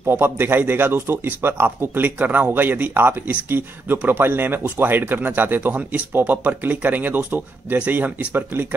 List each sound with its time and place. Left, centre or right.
0.0 s speech: right